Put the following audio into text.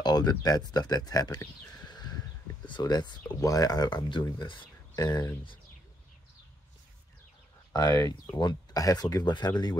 All the bad stuff that's happening. So that's why I'm doing this. And I have forgiven my family.